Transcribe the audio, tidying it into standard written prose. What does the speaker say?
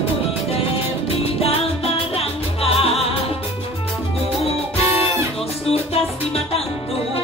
Cuide pida baranca, nos tur ta stima tantu.